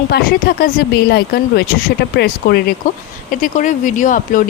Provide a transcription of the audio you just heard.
পাশে থাকা যে বেল আইকন রয়েছে সেটা প্রেস করে রেখো, এতে করে ভিডিও আপলোড।